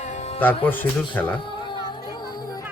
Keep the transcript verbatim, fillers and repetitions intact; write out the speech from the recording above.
তারপর সিঁদুর খেলা।